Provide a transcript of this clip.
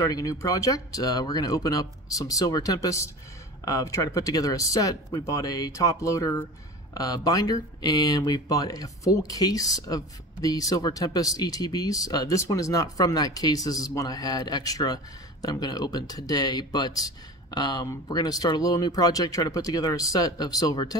Starting a new project. We're going to open up some Silver Tempest, try to put together a set. We bought a Toploader binder, and we bought a full case of the Silver Tempest ETBs. This one is not from that case. This is one I had extra that I'm going to open today, but we're going to start a little new project, try to put together a set of Silver Tempest.